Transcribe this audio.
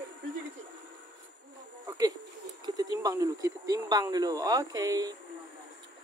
Biji kecil. Okey, kita timbang dulu. Kita timbang dulu. Okey.